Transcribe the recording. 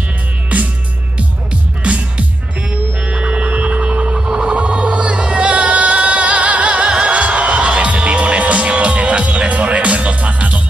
A veces vivo en estos tiempos, sensaciones o recuerdos pasados.